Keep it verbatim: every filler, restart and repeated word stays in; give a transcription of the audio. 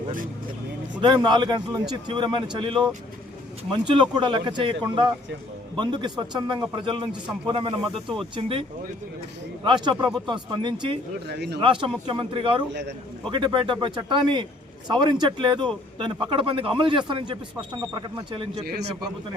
ఉదయం నాలుగు గంటల నుంచి తీవ్రమైన చలిలో, మంచులో కూడా లెక్క చేయకుండా బంద్కి స్వచ్ఛందంగా ప్రజల నుంచి సంపూర్ణమైన మద్దతు వచ్చింది. రాష్ట్ర ప్రభుత్వం స్పందించి రాష్ట్ర ముఖ్యమంత్రి గారు ఒకటి బై డెబ్బై చట్టాన్ని సవరించట్లేదు, దాన్ని పకడ్బందీగా అమలు చేస్తానని చెప్పి స్పష్టంగా ప్రకటన చేయాలని చెప్పి మేము ప్రభుత్వాన్ని.